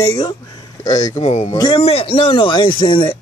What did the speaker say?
Nigga. Hey, come on, man. Give me, no, I ain't saying that.